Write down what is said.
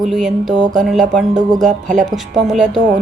ఎంతో కనుల పండువుగా ఫలపుష్పములతో.